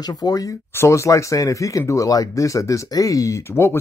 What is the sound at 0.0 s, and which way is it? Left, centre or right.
Speech, left.